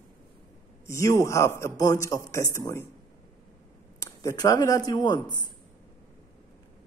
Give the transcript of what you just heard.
You have a bunch of testimony. The traveling that you want.